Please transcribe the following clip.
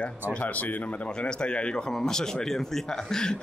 Vamos a ver si nos metemos en esta y ahí cogemos más experiencia.